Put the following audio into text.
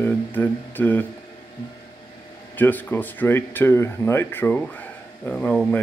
Did just go straight to nitro, and I'll